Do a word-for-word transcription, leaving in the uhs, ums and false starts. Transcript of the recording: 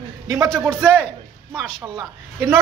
ডিম বাচ্চা করছে মাশাআল্লাহ। এই।